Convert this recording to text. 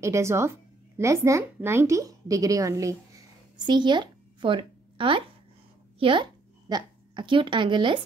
It is of less than 90 degree only. See here, for R, here the acute angle is